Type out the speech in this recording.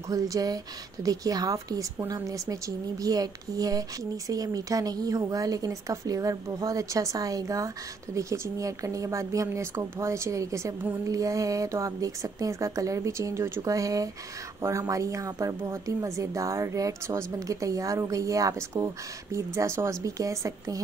घुल जाए। तो देखिए हाफ टी स्पून हमने इसमें चीनी भी ऐड की है। चीनी से ये मीठा नहीं होगा लेकिन इसका फ्लेवर बहुत अच्छा सा आएगा। तो देखिए चीनी ऐड करने के बाद भी हमने इसको बहुत अच्छे तरीके से भून लिया है। तो आप देख सकते हैं इसका कलर भी चेंज हो चुका है और हमारी यहाँ पर बहुत ही मज़ेदार रेड सॉस बनके तैयार हो गई है। आप इसको पिज़्ज़ा सॉस भी कह सकते हैं।